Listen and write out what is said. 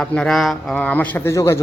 আপনারা আমার সাথে যোগাযোগ।